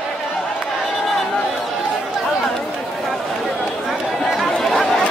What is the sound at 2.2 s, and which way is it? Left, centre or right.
Chatter, centre.